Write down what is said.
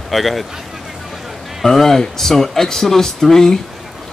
All right, go ahead. All right, so Exodus 3.